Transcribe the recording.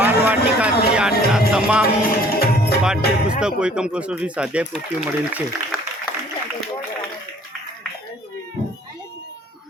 બાલવાટિકાથી 8ના તમામ પાઠ્યપુસ્તકો એકમ કસોટી સ્વાધ્યાય પોથીઓ મળેલ છે.